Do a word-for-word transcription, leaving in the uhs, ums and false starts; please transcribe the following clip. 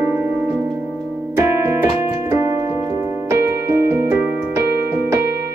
(no speech)